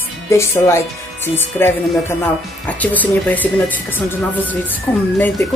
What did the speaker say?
Deixe seu like, se inscreve no meu canal, ativa o sininho para receber notificação de novos vídeos, comentem.